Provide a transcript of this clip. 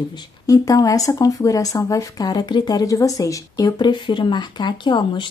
Então, essa configuração vai ficar a critério de vocês. Eu prefiro marcar aqui, ó,